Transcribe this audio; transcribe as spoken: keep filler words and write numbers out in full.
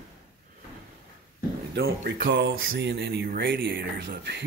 I don't recall seeing any radiators up here.